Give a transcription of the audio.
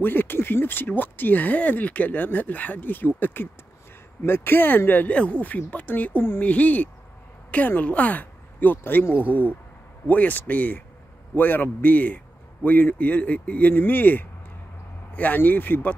ولكن في نفس الوقت هذا الكلام، هذا الحديث يؤكد ما كان له في بطن أمه، كان الله يطعمه ويسقيه ويربيه وينميه يعني في بطن.